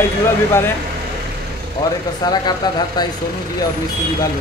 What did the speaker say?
जुड़ल भी बारे और एक सारा करता धरता ही सोनू जी और निशु जी बालू।